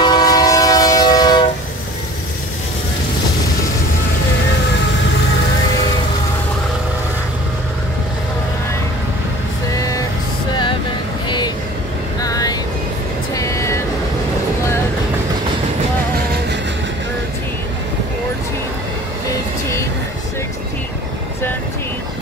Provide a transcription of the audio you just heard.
1, 2, 3, 4, 5, 6, 7, 8, 9, 10, 11, 12, 13, 14, 15, 16, 17.